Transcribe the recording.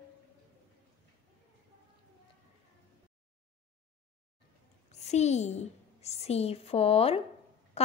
C. C for